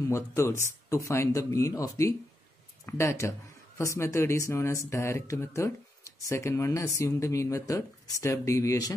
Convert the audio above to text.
Methods to find the mean of the data. First method is known as direct method. Second one, assumed mean method, step deviation.